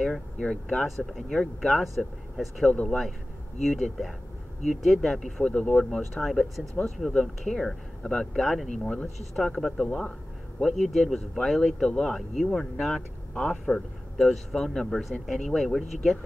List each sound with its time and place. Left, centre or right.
0.0 s speech: centre
0.8 s speech: centre
2.7 s speech: left
3.6 s speech: centre
5.4 s speech: centre
6.2 s speech: centre
13.3 s speech: centre
14.1 s speech: centre